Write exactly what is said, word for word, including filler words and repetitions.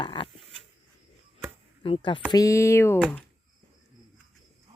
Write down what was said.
าด น้องกาฟิว